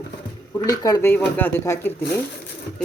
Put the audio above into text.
ಹುರುಳಿಕಾಳು ಬೇಯುವಾಗ ಅದಕ್ಕೆ ಹಾಕಿರ್ತೀನಿ.